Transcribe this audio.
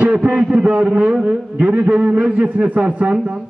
AKP iktidarını geri dönülmezcesine sarsan.